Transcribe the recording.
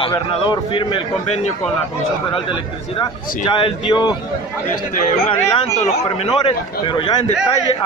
Gobernador firme el convenio con la Comisión Federal de Electricidad. Sí. Ya él dio un adelanto de los pormenores, pero ya en detalle.